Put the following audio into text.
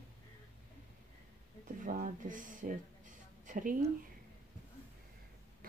23.